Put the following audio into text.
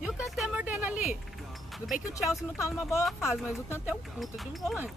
E o Kanté mordendo ali? Tudo bem que o Chelsea não tá numa boa fase, mas o Kanté é um puta de um volante.